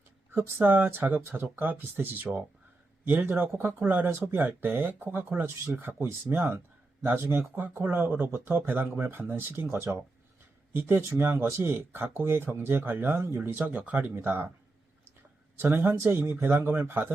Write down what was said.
흡사 자급자족과 비슷해지죠. 예를 들어 코카콜라를 소비할 때 코카콜라 주식을 갖고 있으면 나중에 코카콜라로부터 배당금을 받는 식인 거죠. 이때 중요한 것이 각국의 경제 관련 윤리적 역할입니다. 저는 현재 이미 배당금을 받은